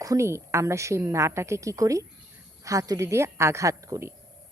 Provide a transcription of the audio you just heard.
তখনই আমরা সেই মাটাকে কি করি? হাতুড়ি দিয়ে আঘাত করি।